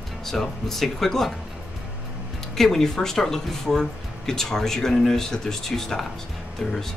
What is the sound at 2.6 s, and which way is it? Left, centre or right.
Speech, centre.